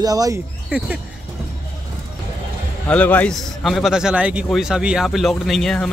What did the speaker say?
जा भाई। Hello guys, हमें पता चला है कि कोई सा भी यहाँ पे लॉक्ड नहीं है। हमें।